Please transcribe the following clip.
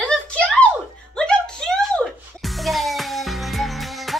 This is cute! Look how cute!